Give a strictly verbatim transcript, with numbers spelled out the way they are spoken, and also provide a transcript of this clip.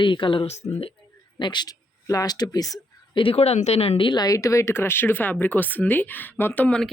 ఈ కలర్ వస్తుంది. Next last piece. ఇది కూడా అంతేనండి, light weight crushed fabric వస్తుంది మొత్తం మనకి.